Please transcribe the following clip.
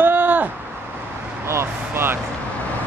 Oh fuck.